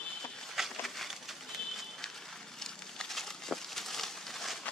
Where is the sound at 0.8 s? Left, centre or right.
Centre.